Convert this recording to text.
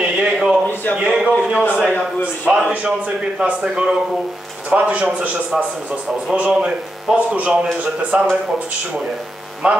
Jego wniosek z 2015 roku w 2016 został złożony, powtórzony, że te same podtrzymuje. Mam